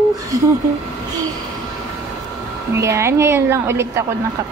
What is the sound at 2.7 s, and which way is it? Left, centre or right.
Speech, centre.